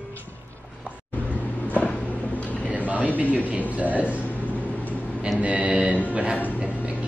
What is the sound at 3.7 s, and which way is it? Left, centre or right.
Mantra, right.